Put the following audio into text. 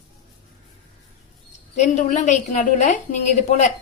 ரெண்டு உள்ளங்கைக்கு நடுவில் நீங்கள் இது போல்.